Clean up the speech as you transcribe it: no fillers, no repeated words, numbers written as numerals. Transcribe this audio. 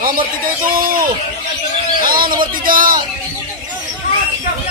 Nomor 3 itu. Ah, nomor 3.